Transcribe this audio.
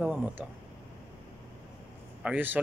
Gawa mo to? Are you